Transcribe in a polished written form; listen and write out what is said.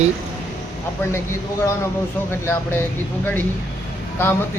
આપણને ગીત વગાડવાનો બહુ શોખ, એટલે આપણે ગીત વગાડી. કામ હતું.